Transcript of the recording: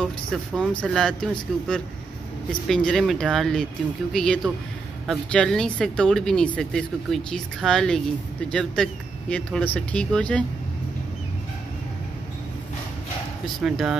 Soft सा foam सा लाती हूँ, इसके ऊपर इस पिंजरे में डाल लेती हूँ, क्योंकि ये तो अब चल नहीं सकता, उड़ भी नहीं सकता, इसको कोई चीज़ खा लेगी। तो जब तक ये थोड़ा सा ठीक हो जाए इसमें डाल।